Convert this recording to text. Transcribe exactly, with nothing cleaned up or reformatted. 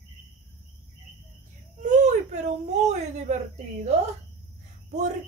Muy, pero muy divertido. Porque